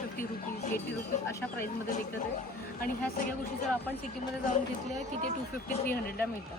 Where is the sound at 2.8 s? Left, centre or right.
Left.